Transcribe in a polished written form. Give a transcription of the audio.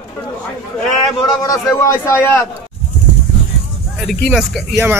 এ মোরা মোরা সেউ আইসা ইয়ার। এটা কি মাছ? ইয়া।